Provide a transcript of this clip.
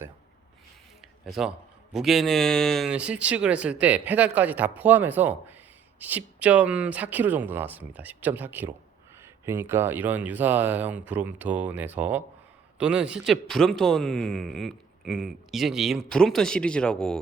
그래서 무게는 실측을 했을 때 페달까지 다 포함해서 10.4kg 정도 나왔습니다. 10.4kg. 그러니까 이런 유사형 브롬톤에서 또는 실제 브롬톤 이제 이 브롬톤 시리즈라고